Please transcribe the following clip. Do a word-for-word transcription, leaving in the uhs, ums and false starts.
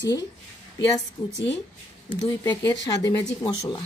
পেঁয়াজ কুচি, দুই প্যাকেট স্বাদে ম্যাজিক মশলা।